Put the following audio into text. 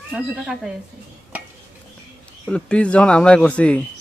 মাংসটা কাঁচাই আছে। বলে পিস যখন আমরাই করছি।